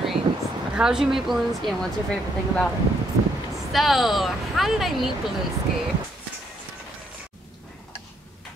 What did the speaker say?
Dreams. How'd you meet Balloonski and what's your favorite thing about him? So, how did I meet Balloonski?